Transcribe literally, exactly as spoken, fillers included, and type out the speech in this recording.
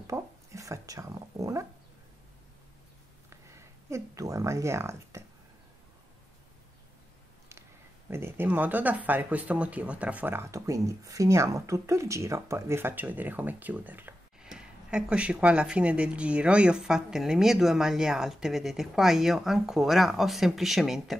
E facciamo una e due maglie alte, vedete, in modo da fare questo motivo traforato. Quindi finiamo tutto il giro, poi vi faccio vedere come chiuderlo. Eccoci qua alla fine del giro, io ho fatto le mie due maglie alte, vedete qua io ancora ho semplicemente